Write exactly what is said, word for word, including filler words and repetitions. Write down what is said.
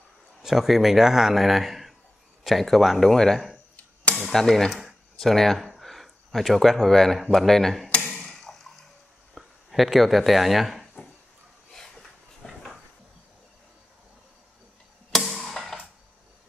Sau khi mình đã hàn này này, chạy cơ bản đúng rồi đấy. Mình tắt đi này, sơn này, ở chỗ quét hồi về này, bật lên này. Hết kêu tè tè nhá.